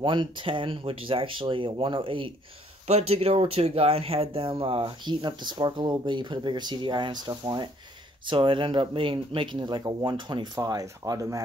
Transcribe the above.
110, which is actually a 108. But I took it over to a guy and had them heating up the spark a little bit. He put a bigger CDI and stuff on it. So it ended up making it like a 125 automatic.